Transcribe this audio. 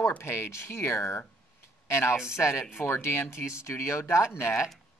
Page here, and I'll set it for dmtstudio.net.